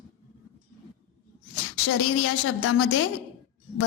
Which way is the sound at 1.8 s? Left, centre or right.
Left.